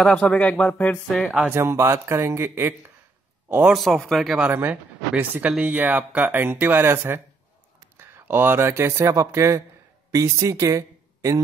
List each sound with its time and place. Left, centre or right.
0.0 s speech: centre
1.1 s speech: centre
1.5 s a man's voice: right
3.4 s a man's voice: centre
3.7 s speech: centre
4.5 s speech: right